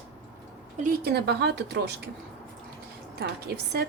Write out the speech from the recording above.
Олійки небагато, трошки. Так, і все.